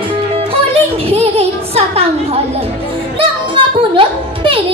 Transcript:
Huling hirit sa tanghalan ng Mabunot.